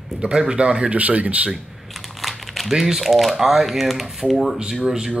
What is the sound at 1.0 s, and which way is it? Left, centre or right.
Speech, right.